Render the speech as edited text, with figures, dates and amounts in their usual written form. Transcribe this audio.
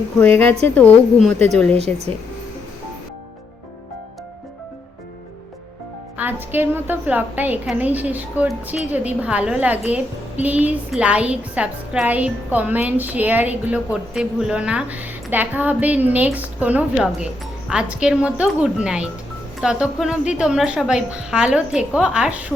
হয়ে গেছে, তো ও ঘুমোতে চলে এসেছে। আজকের মতো ভ্লগটা এখানেই শেষ করছি। যদি ভালো লাগে please like, subscribe, comment, share এগুলো করতে ভুলো না। দেখা হবে নেক্সট কোনো ভ্লগে। আজকের মতো গুড নাইট। ততক্ষণ অবধি তোমরা সবাই ভালো থেকো আর।